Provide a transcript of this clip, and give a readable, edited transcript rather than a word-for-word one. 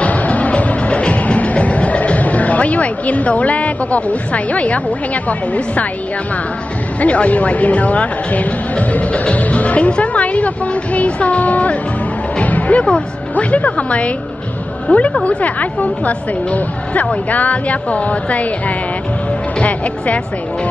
我以為見到咧嗰個好細，因為而家好興一個好細噶嘛，跟住我以為見到啦頭先，勁想買呢個 phone case 咯。呢個喂，呢個係咪？哦，呢個好似係 iPhone Plus 嚟喎，即係我而家呢一個即係XS 嚟嘅喎。